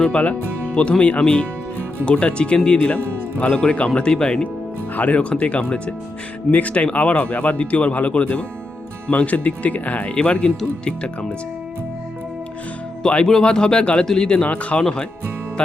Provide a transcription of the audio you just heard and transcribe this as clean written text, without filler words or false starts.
পালা। প্রথমেই আমি গোটা চিকেন দিয়ে দিলাম, ভালো করে কামড়াতেই পারিনি, হাড়ের ওখান থেকে কামড়েছে। নেক্সট টাইম আবার হবে, আবার দ্বিতীয়বার ভালো করে দেবো মাংসের দিক থেকে। হ্যাঁ, এবার কিন্তু ঠিকঠাক কামড়েছে। তো আইবুড়ো ভাত হবে আর গালে তুলে যদি না খাওয়ানো হয়।